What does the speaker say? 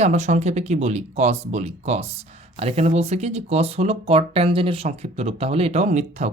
আমরা সংক্ষেপে কি বলি? কস বলি, কস। আর এখানে বলছে কি যে কস হলো কট ট্যানজেন্টের সংক্ষিপ্ত রূপ, তাহলে এটাও মিথ্যা।